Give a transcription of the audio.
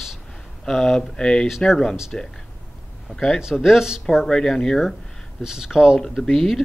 Of a snare drum stick. Okay, so this part right down here, this is called the bead.